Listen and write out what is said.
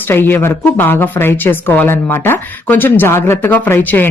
అయ్యే వరకు బాగా ఫ్రై చేసుకోవాలన్నమాట. కొంచెం జాగ్రత్తగా ఫ్రై చేయండి.